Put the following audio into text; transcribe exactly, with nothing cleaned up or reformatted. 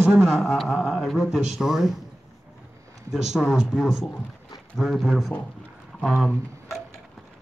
Women, I, I, I read their story. Their story was beautiful, very beautiful. Um,